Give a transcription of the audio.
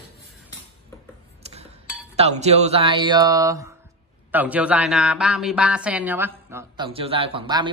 Tổng chiều dài là 33 cm nha bác. Đó, tổng chiều dài khoảng 33.